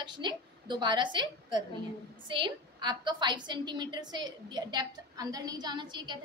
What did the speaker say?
Suctioning दोबारा से करनी है। सेम आपका 5 सेंटीमीटर से डेप्थ अंदर नहीं जाना चाहिए।